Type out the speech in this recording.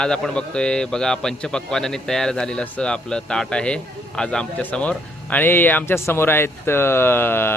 आज आपण बघतोय बघा, पंचपक्वानाने तयार झालेलं असं आपलं ताट आहे आज आमच्या समोर आणि आमच्या समोर आहेत.